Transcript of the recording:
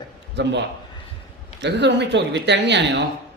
สมบ่ ก็คือคนมีโชคสิไปแต่งเมียนี่เนาะ